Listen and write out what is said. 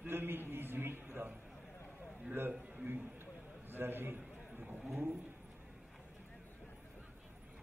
2018, le plus âgé du concours.